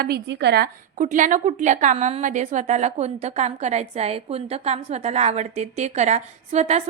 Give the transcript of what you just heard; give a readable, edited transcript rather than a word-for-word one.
Busy करा. कुठल्या ना कुठल्या कामामध्ये स्वतःला कोणतं काम करायचं आहे, कोणतं काम स्वतःला आवडते ते करा. स्वतः.